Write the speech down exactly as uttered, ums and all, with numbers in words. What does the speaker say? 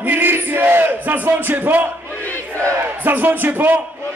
Milicję! Zadzwońcie po! Zadzwońcie po!